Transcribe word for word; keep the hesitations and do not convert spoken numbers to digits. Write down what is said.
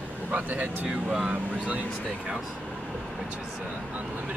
We're about to head to uh, Brazilian Steakhouse, which is uh, unlimited.